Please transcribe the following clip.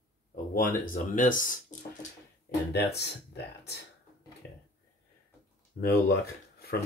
A 1 is a miss, and that's that. Okay. No luck from